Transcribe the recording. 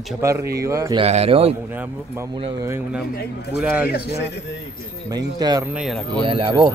Para arriba. Claro. Vamos una ambulancia, me interna y a la concha. Y a la voz.